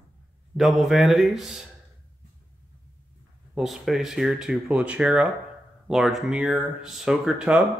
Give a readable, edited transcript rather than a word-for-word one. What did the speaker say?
Double vanities. Little space here to pull a chair up. Large mirror, soaker tub.